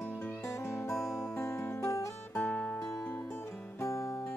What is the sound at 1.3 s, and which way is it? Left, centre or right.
Music, left.